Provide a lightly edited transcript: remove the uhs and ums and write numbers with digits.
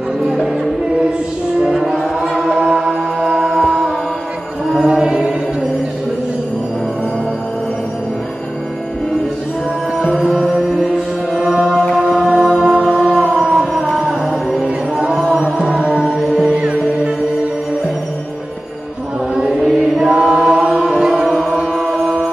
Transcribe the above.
Hare Krishna, Hare Krishna, Krishna Krishna, Hare Hare, Hare Rama.